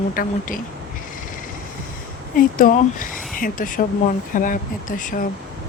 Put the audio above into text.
মোটামুটি। এই তো এত সব মন খারাপ, এত সব।